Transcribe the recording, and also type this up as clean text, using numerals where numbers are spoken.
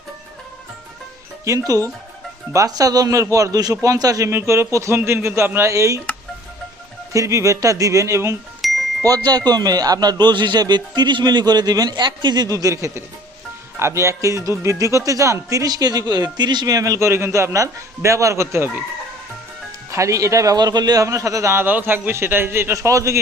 কিন্তু বাচ্চা জন্মের পর 250 ml করে প্রথম দিন কিন্তু আপনারা এই 3B ভেটটা দিবেন এবং পর্যায়ক্রমে আপনার ডোজ হিসেবে 30 মিলি করে দিবেন 1 কেজি দুধের ক্ষেত্রে। আপনি 1 কেজি দুধ বৃদ্ধি করতে চান, 30 ml করে কিন্তু আপনার ব্যবহার করতে হবে। খালি এটা ব্যবহার করলে হবে না, সাথে দানাদারও থাকবে, সেটা হচ্ছে এটা সহযোগী।